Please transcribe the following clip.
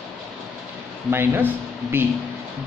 Minus b.